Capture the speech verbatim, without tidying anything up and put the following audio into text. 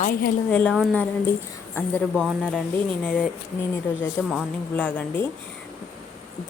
Hi hello, ఎలా ఉన్నారండి? అందరూ బాగున్నారండి? నేను నేను ఈరోజు అయితే మార్నింగ్ వ్లాగ్ అండి.